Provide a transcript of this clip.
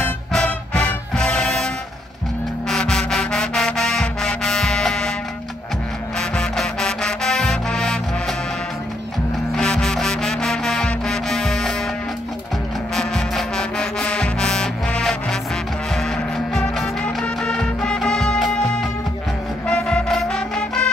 (no speech)